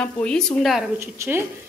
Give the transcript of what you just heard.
போய் சுண்ட ஆரம்பிச்சிச்சு.